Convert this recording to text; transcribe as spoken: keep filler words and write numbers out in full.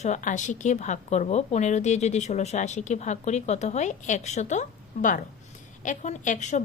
আশিকে ভাগ করব। পনেরো দিয়ে যদি ষোলোশো আশিকে ভাগ করি কত হয়? একশত বারো। এখন একশো।